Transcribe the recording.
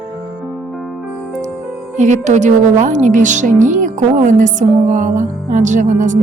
І відтоді Улулані більше ніколи не сумувала, адже вона